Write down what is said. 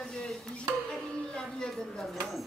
28일 날이어야 된다면.